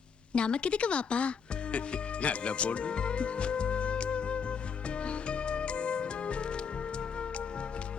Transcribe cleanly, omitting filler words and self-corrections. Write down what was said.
நமக்கு எதுக்கு வாப்பா? நல்ல பொண்ணு.